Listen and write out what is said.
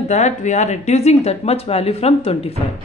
That we are reducing that much value from 25.